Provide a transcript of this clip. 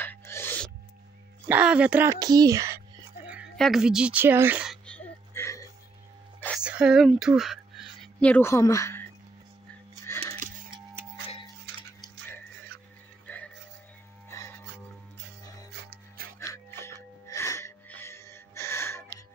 A wiatraki, jak widzicie, są tu nieruchome.